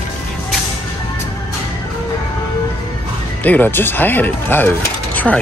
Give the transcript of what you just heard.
Dude, I just had it. Oh, it's right.